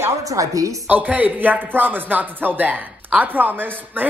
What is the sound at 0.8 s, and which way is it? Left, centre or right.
A woman's voice, right.